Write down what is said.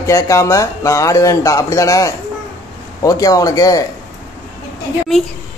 கேட்காம நான் ஆடுவேன்ட்டா, அப்படிதானே? ஓகேவா உனக்கு?